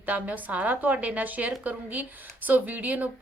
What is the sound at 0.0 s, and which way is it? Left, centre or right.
Speech, right.